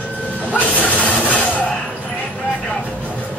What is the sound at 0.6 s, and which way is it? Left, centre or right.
Music, left.